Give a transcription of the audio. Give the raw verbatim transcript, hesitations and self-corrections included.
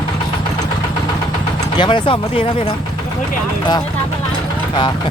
ยังไม่ได้ซ่อมมาทีนะพี่นะ ไม่เคยแกะเลย อ่ะ ครับ